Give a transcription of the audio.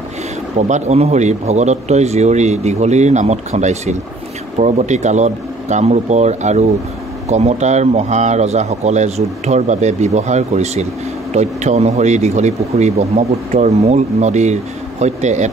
প্ৰবাদ অনুসৰি ভগদত্তই জীয়ৰী দীঘলীৰ নামত খন্দাইছিল। পৰৱৰ্তী কালত কামৰূপৰ আৰু কমতাৰ মহাৰজাসকলে যুদ্ধৰ বাবে ব্যৱহাৰ কৰিছিল। তথ্য অনুসৰি দীঘলীপুখুৰী ব্ৰহ্মপুত্ৰৰ মূল নদীৰ সৈতে।